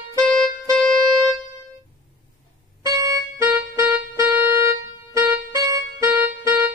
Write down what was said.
(no speech)